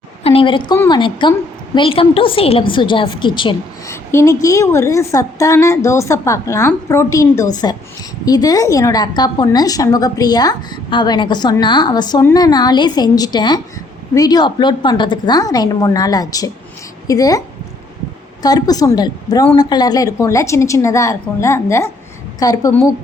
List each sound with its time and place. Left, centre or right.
0.2 s a woman's voice: left
18.4 s a woman's voice: centre